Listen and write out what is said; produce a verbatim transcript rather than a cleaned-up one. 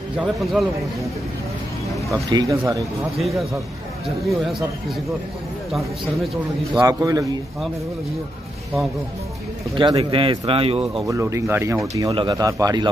यहाँ पे पंद्रह लोग पहुँचे हैं। तो अब ठीक है सारे? हाँ, ठीक है, सब जख्मी हुए हैं सब, किसी को टांग- सर में चोट लगी। तो आपको भी लगी है? हाँ, मेरे को लगी है पाँव को। तो क्या देखते हैं, इस तरह जो ओवरलोडिंग गाड़ियाँ होती हैं और लगातार पहाड़ी।